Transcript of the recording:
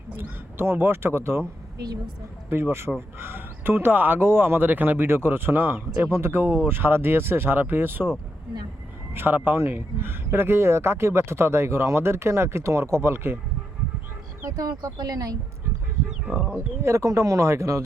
জি। তোমার বয়সটা কত? 20 বছর। 20 বছর। তুমি তো আগেও আমাদের এখানে ভিডিও করেছো না? এ পর্যন্ত কেউ সাড়া দিয়েছে? সাড়া পেয়েছো? না। সাড়া পাওনি? না। এটা কি কাকে ব্যর্থতা দায়ী করো, আমাদেরকে নাকি তোমার কপালকে? হয়তো আমার কপালে নাই। এরকমটা মনে হয় কেন?